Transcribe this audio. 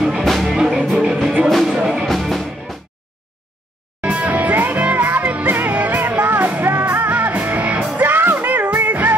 Taking everything in my stride. Don't need a reason.